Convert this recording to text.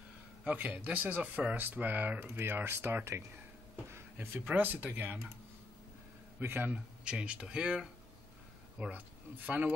Okay, this is a first where we are starting. If we press it again, we can change to here or a final.